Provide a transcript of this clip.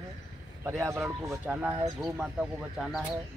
पर्यावरण को बचाना है, गौ माता को बचाना है।